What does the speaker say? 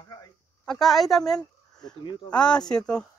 Acá hay también. Ah, cierto.